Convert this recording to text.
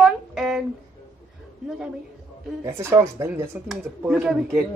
And look at me. That's a song's name. That's not even the person. Look at me. Get.